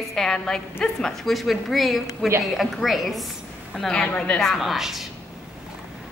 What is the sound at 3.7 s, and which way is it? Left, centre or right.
Speech, centre.